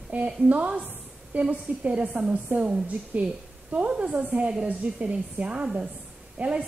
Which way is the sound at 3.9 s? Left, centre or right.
Centre.